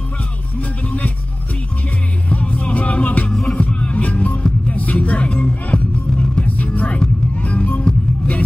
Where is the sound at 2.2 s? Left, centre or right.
Left.